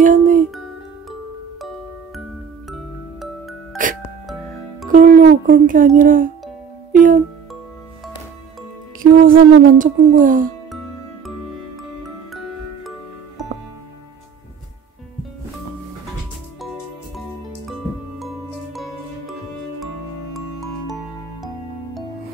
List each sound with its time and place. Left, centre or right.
0.0 s speech: right
4.8 s speech: right
9.0 s speech: right
18.2 s music: centre
20.3 s music: centre